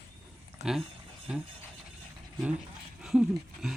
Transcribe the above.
Ha? Ha? Ha?